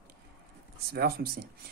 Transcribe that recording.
57.